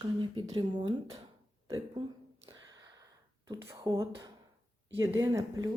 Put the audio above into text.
Під ремонт, типу. Тут вход. Єдине плюс.